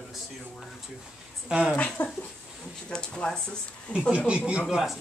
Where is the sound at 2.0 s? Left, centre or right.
Left.